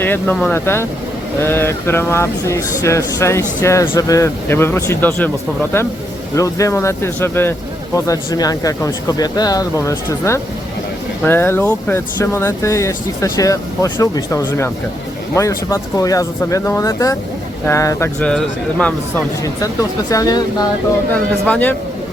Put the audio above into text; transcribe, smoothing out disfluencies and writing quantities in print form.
Jedną monetę, która ma przynieść szczęście, żeby jakby wrócić do Rzymu z powrotem, lub dwie monety, żeby poznać Rzymiankę, jakąś kobietę albo mężczyznę, lub trzy monety, jeśli chce się poślubić tą Rzymiankę. W moim przypadku ja rzucam jedną monetę, także mam ze sobą 10 centów specjalnie na to ten wyzwanie.